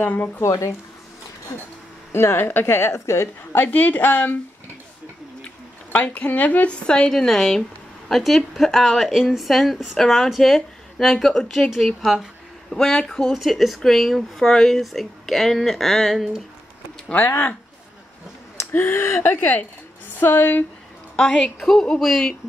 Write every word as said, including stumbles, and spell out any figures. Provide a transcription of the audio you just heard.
I'm recording. No, okay, that's good. I did, um, I can never say the name. I did put our incense around here, and I got a Jigglypuff. But when I caught it, the screen froze again, and ah. Okay, so I caught a